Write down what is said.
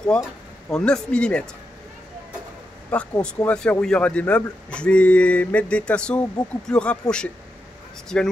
3 en 9 mm. Par contre, ce qu'on va faire où il y aura des meubles, je vais mettre des tasseaux beaucoup plus rapprochés, ce qui va nous